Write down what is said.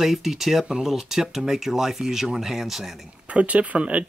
Safety tip and a little tip to make your life easier when hand sanding. Pro tip from Ed.